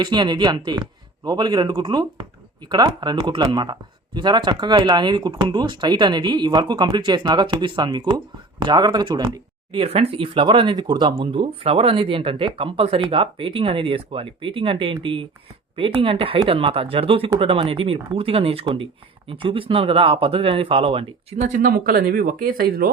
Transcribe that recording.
అనేది అంతే, లోపలికి 2 కుట్లు, ఇక్కడ 2 కుట్లు అనమాట. చూసారా, చక్కగా ఇలా అనేది కుట్టుకుంటూ స్ట్రైట్ అనేది ఈ వర్క్ కంప్లీట్ చేసినాక చూపిస్తాను మీకు, జాగ్రత్తగా చూడండి. డియర్ ఫ్రెండ్స్, ఈ ఫ్లవర్ అనేది కుడదాం. ముందు ఫ్లవర్ అనేది ఏంటంటే కంపల్సరీగా పేటింగ్ అనేది వేసుకోవాలి. పేటింగ్ అంటే ఏంటి? పేటింగ్ అంటే హైట్ అనమాట. జర్దోసి కుట్టడం అనేది మీరు పూర్తిగా నేర్చుకోండి. నేను చూపిస్తున్నాను కదా, ఆ పద్ధతి అనేది ఫాలో అవ్వండి. చిన్న చిన్న ముక్కలు అనేవి ఒకే సైజులో.